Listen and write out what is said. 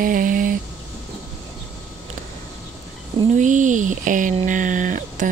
Wih, enak.